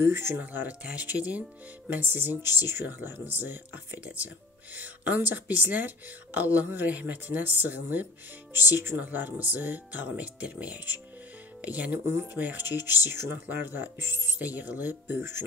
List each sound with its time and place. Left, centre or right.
0.0 s speech: right
0.5 s speech: right
1.9 s speech: right
11.9 s speech: right
14.4 s speech: right